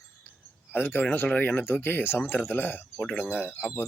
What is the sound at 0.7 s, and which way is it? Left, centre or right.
A man's voice, left.